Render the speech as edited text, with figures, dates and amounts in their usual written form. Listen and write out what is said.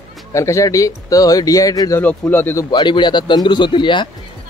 कारण कशासाठी तर हय डिहायड्रेट झालो फुलं, त्याचो बॉडी बिडी आता तंदुरुस्त होतील या.